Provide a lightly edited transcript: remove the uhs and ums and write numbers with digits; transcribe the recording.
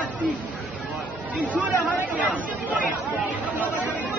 این طور هستی.